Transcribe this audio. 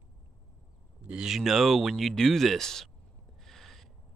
Did you know when you do this,